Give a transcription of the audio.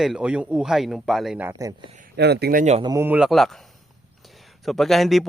O yung uhay ng palay natin. Yan, tingnan nyo, namumulaklak. So pagka hindi po